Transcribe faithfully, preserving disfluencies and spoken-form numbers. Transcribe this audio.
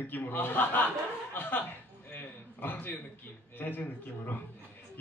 느낌으로. 예, 재즈 느낌. 예. 재즈 느낌으로. 예.